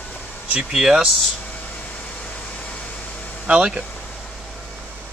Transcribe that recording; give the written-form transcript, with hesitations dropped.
GPS. I like it.